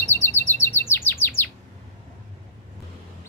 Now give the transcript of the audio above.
(no speech)